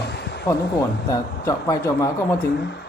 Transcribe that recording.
พอสมควรแต่เจาะไปเจาะมาก็มาถึง